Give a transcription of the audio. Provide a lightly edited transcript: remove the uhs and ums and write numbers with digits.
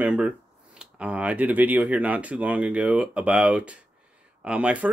Remember, I did a video here not too long ago about my first